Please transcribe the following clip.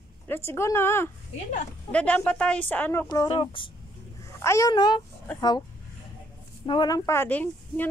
Let's go na. Ayan na. Dadaan pa tayo sa ano, Clorox. Ayun, no. How? Nawalang padding. Yan.